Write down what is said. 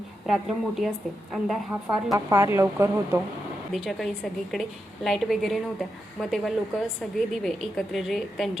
रात्र मोठी असते. अंधार हा फार फार लवकर होतो. आधीच्या काळी सगळीकडे लाईट वगैरे नव्हत्या. मग तेव्हा लोक सगळे दिवे एकत्र जे त्यांच्या.